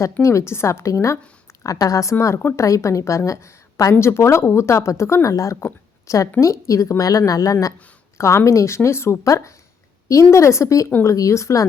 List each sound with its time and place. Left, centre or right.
0.2 s a woman's voice: left
3.9 s a woman's voice: left
8.2 s a woman's voice: left